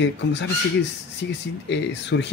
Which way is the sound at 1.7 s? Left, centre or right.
Left.